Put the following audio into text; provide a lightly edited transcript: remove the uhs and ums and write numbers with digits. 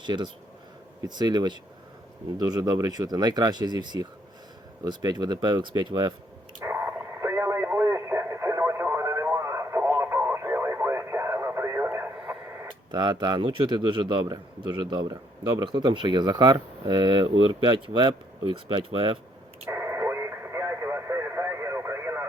Через підсилювач. Дуже добре чути. Найкраще зі всіх. ОС5 ВДП, ОХ5 ВФ. Та я найближче, підсилювача в мене нема, тому напевно, що я найближче на прийомі. Та, ну чути дуже добре, дуже добре. Добре, хто там ще є? Захар, УР5 ВЕП, УХ5 ВФ. ОХ5 Василь Федір, Україна.